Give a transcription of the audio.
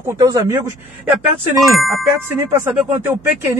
Com teus amigos e aperta o sininho para saber quando tem o pequenino.